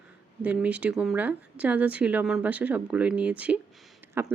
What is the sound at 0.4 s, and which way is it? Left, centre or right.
Speech, centre.